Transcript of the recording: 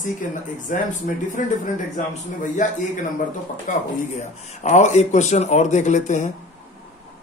के एग्जाम्स में, different different exams में भैया एक नंबर तो पक्का हो ही गया। आओ एक क्वेश्चन और देख लेते हैं।